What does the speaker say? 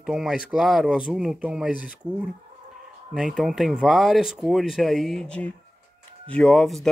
Tom mais claro, azul no tom mais escuro, né? Então tem várias cores aí de ovos.